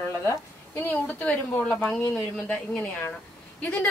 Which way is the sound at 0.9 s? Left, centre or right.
Centre.